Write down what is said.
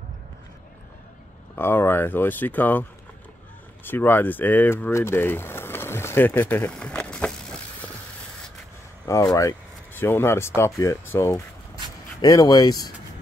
All right, so she come, she rides this every day. All right, she don't know how to stop yet. So anyways,